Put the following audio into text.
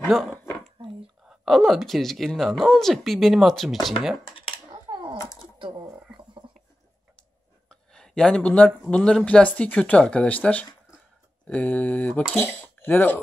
No. Hayır. Allah, bir kerecik elini al. Ne olacak? Bir benim hatırım için ya. Yani bunların plastiği kötü arkadaşlar. Bakayım. Lera.